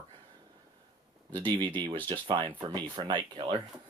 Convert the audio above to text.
The DVD was just fine for me for Night Killer.